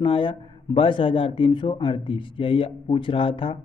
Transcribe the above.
आया? 22,338, यही पूछ रहा था।